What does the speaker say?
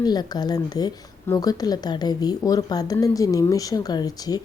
கலந்து முகத்தில் தடவி ஒரு 15 நிமிஷம் கழித்து.